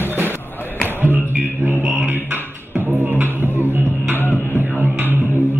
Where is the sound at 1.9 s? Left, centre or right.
Right.